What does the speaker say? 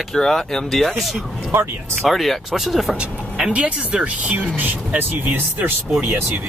Acura MDX? RDX. RDX. What's the difference? MDX is their huge SUV. This is their sporty SUV.